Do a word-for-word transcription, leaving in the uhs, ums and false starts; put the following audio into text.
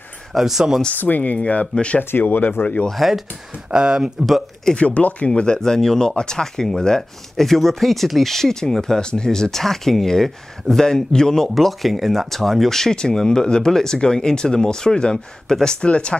Of someone swinging a machete or whatever at your head. Um, but if you're blocking with it, then you're not attacking with it. If you're repeatedly shooting the person who's attacking you, then you're not blocking in that time. You're shooting them, but the bullets are going into them or through them, but they're still attacking.